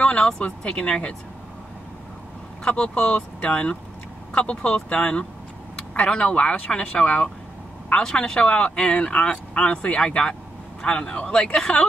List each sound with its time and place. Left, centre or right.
0.4 s speech: left
2.6 s speech: centre